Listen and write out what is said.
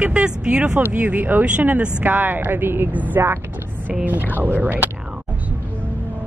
Look at this beautiful view. The ocean and the sky are the exact same color right now.